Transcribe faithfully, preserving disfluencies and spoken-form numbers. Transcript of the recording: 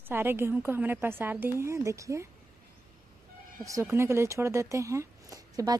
सारे गेहूं को हमने पसार दिए हैं, देखिए अब सूखने के लिए छोड़ देते हैं। इसके बाद।